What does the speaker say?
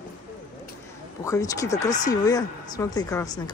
Пуховички-то красивые. Смотри, красный.